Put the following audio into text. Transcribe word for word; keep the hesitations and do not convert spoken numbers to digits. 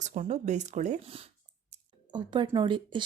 ಬೇಯಿಸ್ಕೊಳ್ಳಿ. ಒಬ್ಬಟ್ಟು ನೋಡಿ.